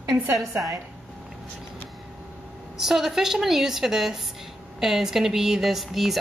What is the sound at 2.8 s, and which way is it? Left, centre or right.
A woman's voice, centre.